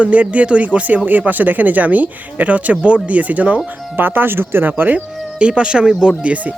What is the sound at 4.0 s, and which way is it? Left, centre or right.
Speech, right.